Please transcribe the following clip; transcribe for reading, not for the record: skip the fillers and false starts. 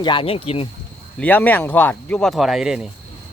อยากยังกินเหลียแม่งทอดอยู่บ่เท่าใดเด้นี่